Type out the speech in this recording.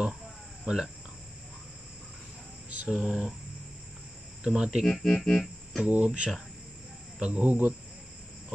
Wala. So automatic mag-o-off siya. Pag hugot.